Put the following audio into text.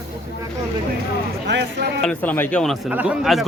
ভাই আসসালাম। ভাই কেমন আছেন? আজ?